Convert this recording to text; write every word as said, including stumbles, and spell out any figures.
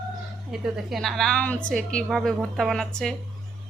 এই তো দেখেন আরামসে কীভাবে ভর্তা বানাচ্ছে।